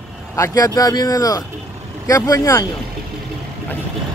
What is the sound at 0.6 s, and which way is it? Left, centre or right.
Speech, left.